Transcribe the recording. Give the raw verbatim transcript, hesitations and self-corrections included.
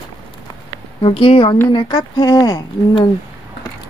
여기 언니네 카페에 있는.